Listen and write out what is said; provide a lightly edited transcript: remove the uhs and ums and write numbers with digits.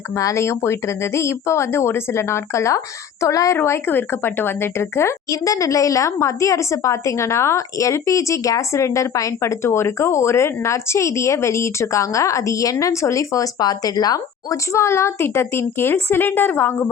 மேலேயும் போயிட்டு இருந்தது. இப்போ வந்து ஒரு சில நாட்களாக 900 ரூபாய்க்கு விற்கப்பட்டு வந்துட்டு இருக்கு. இந்த நிலையில மத்திய அரசு பார்த்தீங்கன்னா LPG gas cylinder பயன்படுத்துவோருக்கு ஒரு நற்செய்தியை வெளியிட்டிருக்காங்க. அது என்னன்னு சொல்லி ஃபர்ஸ்ட் பார்த்துடலாம். உஜ்வாலா திட்டத்தின் கீழ் சிலிண்டர் வாங்குபவர்களுக்கு.